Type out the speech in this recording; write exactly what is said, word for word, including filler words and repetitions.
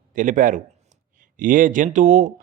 తెలిపారు. ఏ జంతువు.